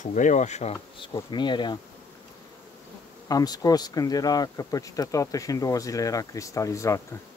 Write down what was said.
Fugă. Eu așa scot mierea. Am scos când era căpăcită toată și în 2 zile era cristalizată.